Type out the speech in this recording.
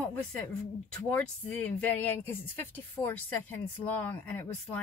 What was it towards the very end, because it's 54 seconds long, and it was like.